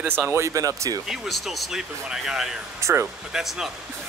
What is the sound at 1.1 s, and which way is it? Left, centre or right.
Speech, centre.